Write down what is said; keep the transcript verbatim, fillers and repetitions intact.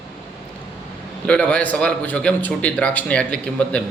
એટલે ઓલા ભાઈએ સવાલ પૂછ્યો, કેમ છૂટી દ્રાક્ષની આટલી કિંમતને?